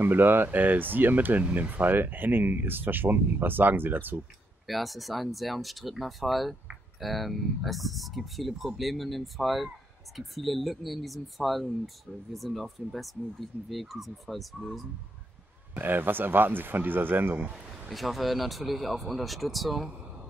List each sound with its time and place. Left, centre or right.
0.0 s speech: right
4.6 s speech: centre
15.7 s speech: right
17.8 s speech: centre